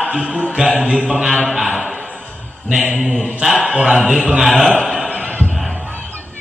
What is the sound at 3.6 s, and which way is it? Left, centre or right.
Speech, centre.